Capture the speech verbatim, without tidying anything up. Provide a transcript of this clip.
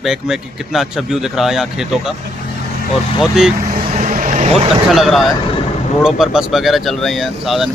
Back में कि कितना अच्छा व्यू दिख रहा है यहाँ खेतों का, और बहुत ही बहुत अच्छा लग रहा है। रोडों पर बस वगैरह चल रही हैं, साधन।